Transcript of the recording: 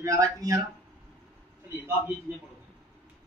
में आ रहा कि नहीं आ रहा? चलिए, तो आप ये चीजें पढ़ोगे।